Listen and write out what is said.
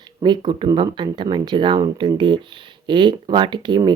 మీ కుటుంబం అంత మంచిగా ఉంటుంది. ఏ వాటికి మీ.